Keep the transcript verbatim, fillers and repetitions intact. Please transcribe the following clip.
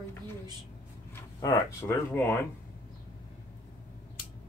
Years. All right, so there's one.